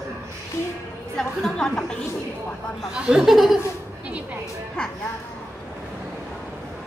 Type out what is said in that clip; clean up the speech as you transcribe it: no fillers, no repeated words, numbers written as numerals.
พี่แสดงว่าพี่ต้องย้อนกลับไปรีบมีผัวตอนแบบ ไม่มีแฟน หายากมาก